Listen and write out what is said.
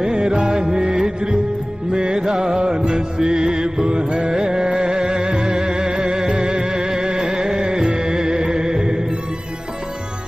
मेरा हिज्र मेरा नसीब है।